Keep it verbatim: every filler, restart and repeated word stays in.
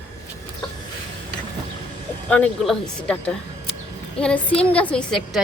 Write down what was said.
অনেকগুলো হয়েছে ডাটা। এখানে সিম গাছ হয়েছে একটা।